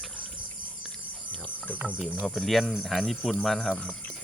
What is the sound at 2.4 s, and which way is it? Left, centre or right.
Cricket, centre.